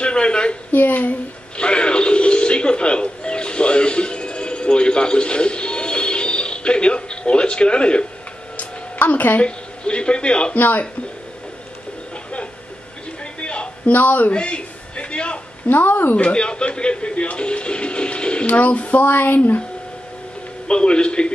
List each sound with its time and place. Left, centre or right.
0.0 s a woman's voice: left
0.7 s speech: left
1.6 s music: left
8.5 s music: left
9.4 s a man's voice: left
13.4 s a sound: left
13.9 s speech: left
14.3 s a sound: left
15.7 s speech: left
16.2 s speech: left
18.5 s speech: left
20.6 s a man's voice: left